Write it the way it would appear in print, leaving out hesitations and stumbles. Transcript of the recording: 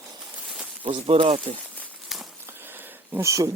Позбирати. Ну що,